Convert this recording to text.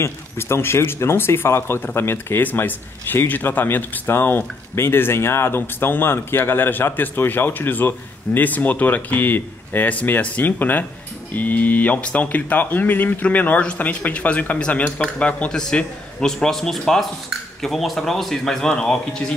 O pistão cheio de... Eu não sei falar qual tratamento que é esse, mas cheio de tratamento pistão, bem desenhado. Um pistão, mano, que a galera já testou, já utilizou nesse motor aqui, S65, né? E é um pistão que ele tá 1 milímetro menor justamente pra gente fazer o encamisamento, que é o que vai acontecer nos próximos passos, que eu vou mostrar pra vocês. Mas, mano, ó, o kitzinho.